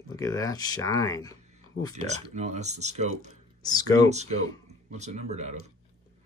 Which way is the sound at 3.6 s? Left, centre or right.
Centre.